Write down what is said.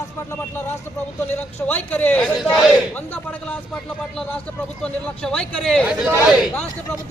Hospital పట్ల రాష్ట్ర ప్రభుత్వం నిర్లక్ష్య వైఖరి. 100 పడకల హాస్పిటల్ పట్ల రాష్ట్ర ప్రభుత్వం నిర్లక్ష్య వైఖరి. రాష్ట్ర ప్రభుత్వం.